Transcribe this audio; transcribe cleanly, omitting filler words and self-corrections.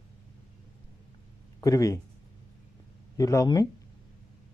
Kuruvi, you love me?